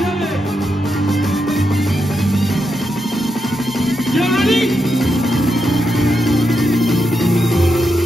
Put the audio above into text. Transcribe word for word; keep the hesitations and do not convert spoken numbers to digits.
You ready?